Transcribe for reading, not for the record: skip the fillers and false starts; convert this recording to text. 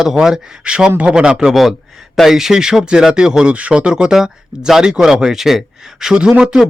হওয়ার সম্ভাবনা প্রবল। তাই সেই সব জেলাতে হলুদ সতর্কতা জারি করা হয়েছে। শুধুমাত্র।